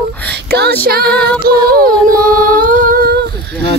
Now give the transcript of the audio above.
Koj sab qub mog.